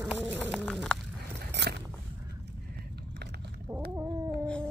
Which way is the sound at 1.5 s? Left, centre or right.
Right.